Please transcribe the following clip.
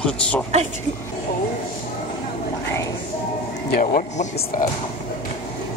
Pizza. Oh my. Yeah, what is that?